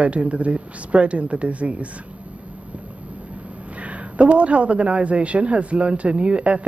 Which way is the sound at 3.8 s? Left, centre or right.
Right.